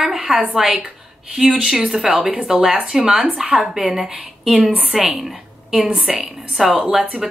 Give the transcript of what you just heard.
Has like huge shoes to fill because the last 2 months have been insane, insane. So let's see what